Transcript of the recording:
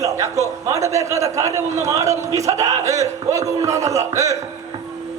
ಯಾಕೋ? ಮಾಡಬೇಕಾದ ಕಾರ್ಯವನ್ನು ಮಾಡ ಮುಗಿಸದೆ ಹೋಗುವನು ನಾನಲ್ಲ.